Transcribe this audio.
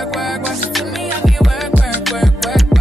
Work, work. To me, I be work, work, work, work.